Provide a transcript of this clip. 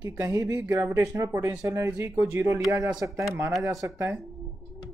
कि कहीं भी gravitational potential energy को जीरो लिया जा सकता है, माना जा सकता है।